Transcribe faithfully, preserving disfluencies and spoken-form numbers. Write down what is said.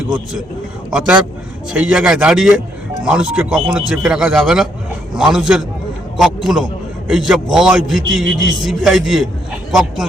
করছে। অতএব সেই জায়গায় দাঁড়িয়ে মানুষকে কখনো চেপে রাখা যাবে না। মানুষের কখনো এই যে ভয় ভীতি, ইডি সিবিআই দিয়ে কখনো।